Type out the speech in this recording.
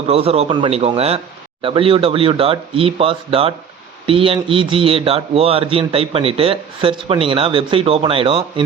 Browser open பண்ணிக்கோங்க. www.epass.tnega.orgன்னு type பண்ணிவிட்டு search பண்ணிங்கன்னா வெப்சைட் ஓப்பன் ஆகிடும்.